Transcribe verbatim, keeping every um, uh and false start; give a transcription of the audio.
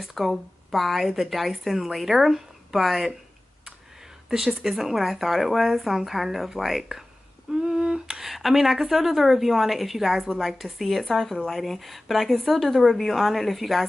Just go buy the Dyson later, but this just isn't what I thought it was, so I'm kind of like, mm. I mean, I can still do the review on it if you guys would like to see it. Sorry for the lighting, but I can still do the review on it if you guys